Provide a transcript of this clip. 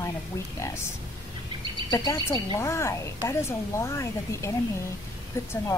of weakness. But that's a lie. That is a lie that the enemy puts in our